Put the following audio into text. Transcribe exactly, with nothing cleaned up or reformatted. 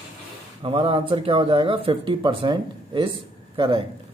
हमारा आंसर क्या हो जाएगा, fifty percent is correct.